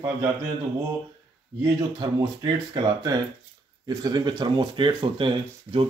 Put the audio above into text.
पास जाते हैं तो वो ये जो थर्मोस्टेट्स कहलाते हैं, इस किस्म के थर्मोस्टेट्स होते हैं जो